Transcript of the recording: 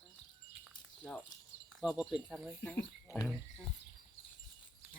เนาะ บ่เป็นซ้ำเลย